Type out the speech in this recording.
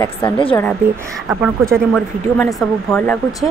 ସେକ୍ସନରେ ଜଣାବେ। ଆପଣଙ୍କୁ ଯଦି ମୋର୍ ଭିଡ଼ିଓ ମାନେ ସବୁ ଭଲ୍ ଲାଗୁଛେ।